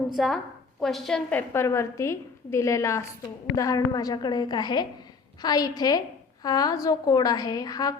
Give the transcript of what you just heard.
तुमचा क्वेश्चन पेपरवरती दिलेला असतो. उदाहरण माझ्याकडे एक आहे. हा इथे हा जो कोड आहे हा.